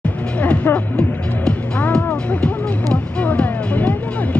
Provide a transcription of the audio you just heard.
ああ、男の子はそうだよね。この間まで。